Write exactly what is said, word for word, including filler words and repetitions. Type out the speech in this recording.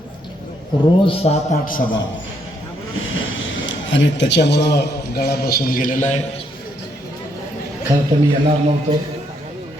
रोज सात आठ सभा आणि त्याच्यामुळं गळा बसून गेलेला आहे. खरं तर मी येणार नव्हतो.